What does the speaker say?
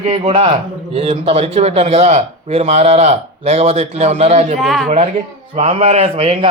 కూడా ఎంత పరీక్ష పెట్టాను కదా, వీరు మారారా లేకపోతే ఇట్లనే ఉన్నారా అని చెప్పి తెలుసుకోవడానికి స్వామివారే స్వయంగా.